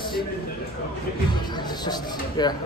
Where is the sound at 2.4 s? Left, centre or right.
Centre.